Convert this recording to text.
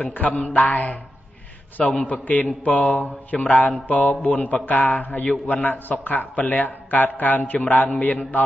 ង្ឃឹមដែរ។ សូមប្រគេនពរចម្រើនពរ4ប្រការ អាយុវណ្ណៈសុខៈពលៈ កើតកើនចម្រើនមានដល់។